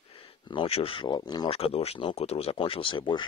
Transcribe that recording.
Ночью шел немножко дождь, но к утру закончился и больше.